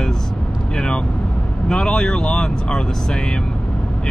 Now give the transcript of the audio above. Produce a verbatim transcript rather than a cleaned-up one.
You know, not all your lawns are the same.